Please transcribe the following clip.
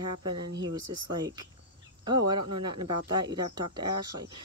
Happened, and he was just like, oh, I don't know nothing about that. You'd have to talk to Ashley.